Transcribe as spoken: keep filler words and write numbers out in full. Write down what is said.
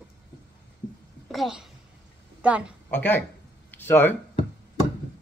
Okay. Done. Okay, so.